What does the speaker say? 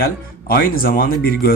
Aynı zamanda bir